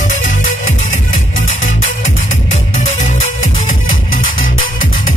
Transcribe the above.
(no speech)